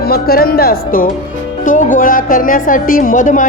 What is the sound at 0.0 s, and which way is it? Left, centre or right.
A man's voice, left.